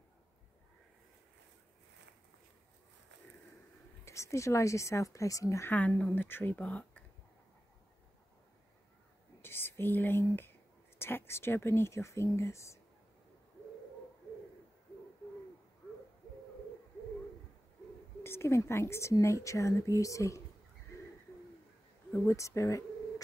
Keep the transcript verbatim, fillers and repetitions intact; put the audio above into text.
Just visualize yourself placing your hand on the tree bark. Just feeling the texture beneath your fingers. Just giving thanks to nature and the beauty, the wood spirit.